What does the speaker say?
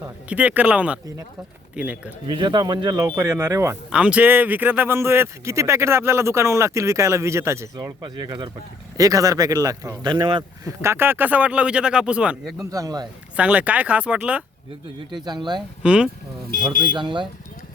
किती एकर लावणार? 3 acre. 3 acre. विजेता म्हणजे लवकर येणारे वाण. आमचे विक्रेता बंधू आहेत. किती पॅकेट आपल्याला दुकानाहून लागतील विकायला विजेताचे? जवळपास 1000 पाकिट. 1000 पॅकेट लागतील. धन्यवाद. काका, कसा वाटला विजेता कापूस वाण? एकदम चांगला आहे. चांगला आहे. काय खास वाटलं? एक तर विटही चांगला आहे, हम्म? भरतही चांगला आहे.